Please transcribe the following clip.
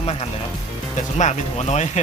มาหั่นนะครับ แต่ส่วนมากเป็นหัวน้อย